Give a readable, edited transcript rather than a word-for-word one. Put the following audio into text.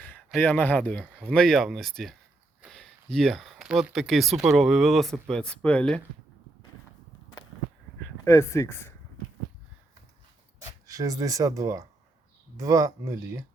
А я нагадую, в наявності є от такий суперовий велосипед Спелі SX 62 2 0.